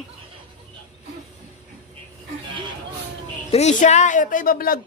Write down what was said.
Trisha, ito iba-vlog.